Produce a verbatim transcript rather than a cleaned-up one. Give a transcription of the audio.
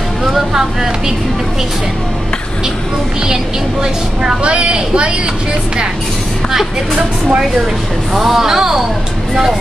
We will have a big competition. It will be in English for a whole day. Why, why you choose that? It looks more delicious. Oh. No. No.